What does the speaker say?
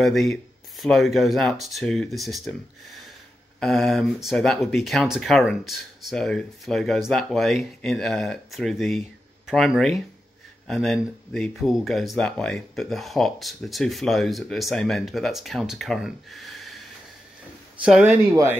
Where the flow goes out to the system. So that would be countercurrent. So flow goes that way in, through the primary, and then the pool goes that way. But the hot, the two flows at the same end, but that's countercurrent. So anyway,